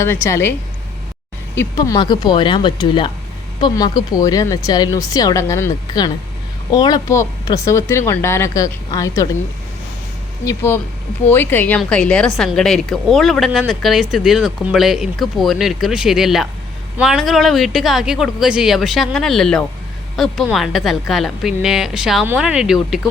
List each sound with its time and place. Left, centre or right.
0.0 s speech: centre
1.5 s speech: centre
10.4 s speech: centre